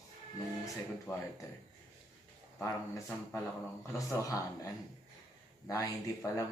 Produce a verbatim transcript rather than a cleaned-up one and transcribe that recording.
Nung second quarter, parang nasampal ako ng katotohanan na hindi pala.